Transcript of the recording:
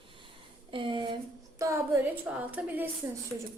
Daha böyle çoğaltabilirsiniz çocuklar.